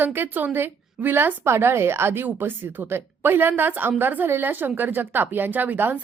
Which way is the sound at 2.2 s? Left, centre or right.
Right.